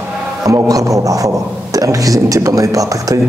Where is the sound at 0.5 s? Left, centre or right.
Right.